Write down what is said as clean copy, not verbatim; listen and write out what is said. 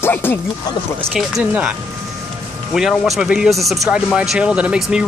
Boom, boom, you other brothers can't deny. When y'all don't watch my videos and subscribe to my channel, then it makes me